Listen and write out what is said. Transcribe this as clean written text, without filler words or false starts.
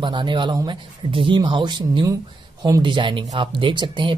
बनाने वाला हूं मैं dream house new home designing. आप देख सकते हैं।